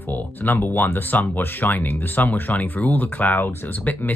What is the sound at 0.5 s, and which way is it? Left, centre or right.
Speech, left.